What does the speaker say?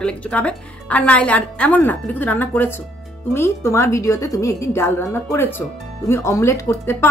কিছু খাবে, আর নাইলে আর এমন না, তুমি কিন্তু রান্না করেছো, তুমি তোমার ভিডিওতে তুমি একদিন ডাল রান্না করেছো, তুমি অমলেট করতে পারো।